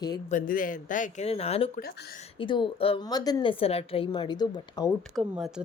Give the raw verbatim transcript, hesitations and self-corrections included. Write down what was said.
ಹೇಗೆ ಬಂದಿದೆ ಅಂತ. ಯಾಕೆಂದರೆ ನಾನು ಕೂಡ ಇದು ಮೊದಲನೇ ಸಲ ಟ್ರೈ ಮಾಡಿದ್ದು, ಬಟ್ ಔಟ್ಕಮ್ ಮಾತ್ರ.